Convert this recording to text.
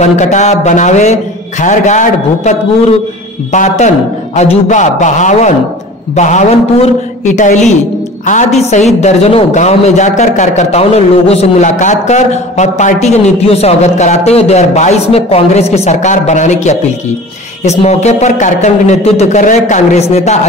बनकटा, बनावे, खैरघाट, भूपतपुर, बातन, अजूबा, बहावनपुर, इटैली आदि सहित दर्जनों गांव में जाकर कार्यकर्ताओं ने लोगों से मुलाकात कर और पार्टी की नीतियों से अवगत कराते हुए 2022 में कांग्रेस की सरकार बनाने की अपील की। इस मौके पर कार्यक्रम के नेतृत्व कर रहे कांग्रेस नेता।